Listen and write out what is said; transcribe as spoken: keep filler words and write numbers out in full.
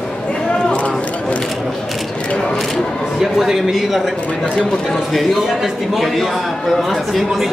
Ya pueden emitir la recomendación porque nos dio testimonio, más testimonio.